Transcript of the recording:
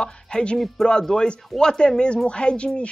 Redmi Pro 2 ou até mesmo Redmi.